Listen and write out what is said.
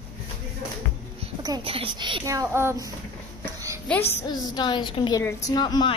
Okay, guys. Now, this is Donnie's computer. It's not mine.